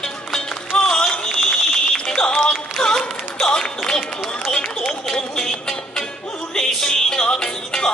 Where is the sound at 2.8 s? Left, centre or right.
Left.